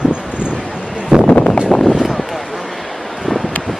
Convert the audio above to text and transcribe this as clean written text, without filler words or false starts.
อันนี้เป็นสถานที่เก่าแก่มาก